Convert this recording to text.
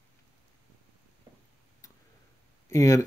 And